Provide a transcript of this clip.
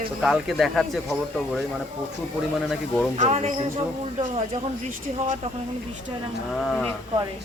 তো কালকে দেখাচ্ছে খবর টবরে, মানে প্রচুর পরিমাণে নাকি গরম পড়বে, কিন্তু আমাদের এখানে সব উল্টো হয়, যখন বৃষ্টি হওয়ার তখন এখানে বৃষ্টি হয় না, মেঘ করে।